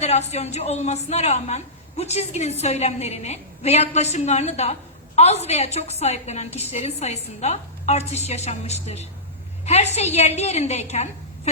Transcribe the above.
Federasyoncu olmasına rağmen bu çizginin söylemlerini ve yaklaşımlarını da az veya çok sahiplenen kişilerin sayısında artış yaşanmıştır. Her şey yerli yerindeyken.